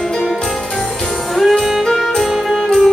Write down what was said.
(no speech)